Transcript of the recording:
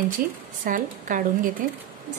यांची साल काढून घेते.